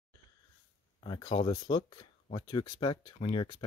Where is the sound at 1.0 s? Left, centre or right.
Centre.